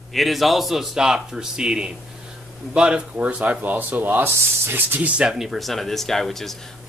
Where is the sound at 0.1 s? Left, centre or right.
Centre.